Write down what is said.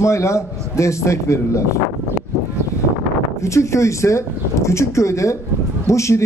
Destek verirler. Küçükköy ise Küçükköy'de bu şiiri.